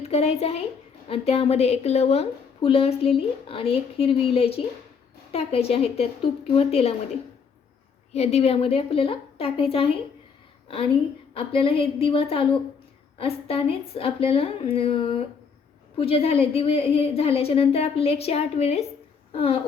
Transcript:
करायचं आहे आणि त्यामध्ये एक लवंग फुलं असलेली आणि एक हिरवी इलायची टाकायची आहे त्या तूप किंवा तेलामध्ये. ह्या दिव्यामध्ये आपल्याला टाकायचं आहे. आणि आपल्याला हे दिवा चालू असतानाच आपल्याला पूजा झाल्या, दिवे हे झाल्याच्या नंतर आपल्याला 108 वेळेस.